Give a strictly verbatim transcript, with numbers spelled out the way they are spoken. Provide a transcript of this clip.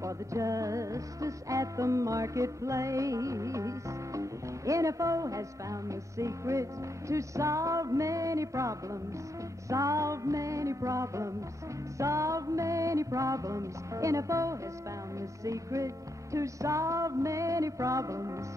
For the justice at the marketplace. N F O has found the secret to solve many problems, solve many problems, solve many problems. N F O has found the secret to solve many problems.